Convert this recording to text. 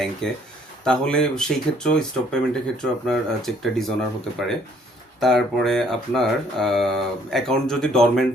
ব্যাংকে, তাহলে সেই ক্ষেত্রেও স্টপ পেমেন্টের ক্ষেত্রেও আপনার চেকটা ডিসঅনার হতে পারে। তারপরে আপনার অ্যাকাউন্ট যদি ডরমেন্ট